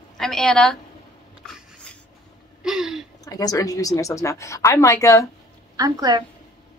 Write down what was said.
I'm Anna. I guess we're introducing ourselves now. I'm Micah. I'm Claire.